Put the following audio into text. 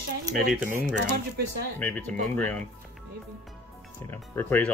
Maybe it's a Moonbreon. 100%. Maybe it's a Moonbreon. Maybe. You know, Rayquaza